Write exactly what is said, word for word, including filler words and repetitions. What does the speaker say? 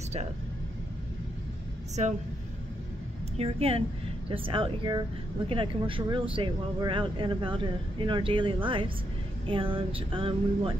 Up. So here again, just out here looking at commercial real estate while we're out and about uh, in our daily lives, and um, we want.